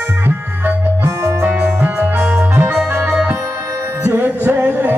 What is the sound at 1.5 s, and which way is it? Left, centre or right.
Music, right.